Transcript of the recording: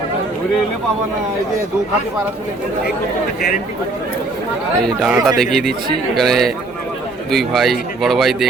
ঘুরে এলে পাবা না, এই যে দু খাতে পারা। এই ডানাটা দেখিয়ে দিচ্ছি। এখানে দুই ভাই, বড় ভাই।